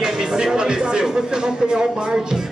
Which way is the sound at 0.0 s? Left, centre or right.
Centre.